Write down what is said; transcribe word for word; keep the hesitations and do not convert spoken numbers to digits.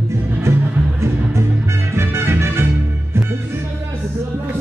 Muchísimas gracias. El aplauso.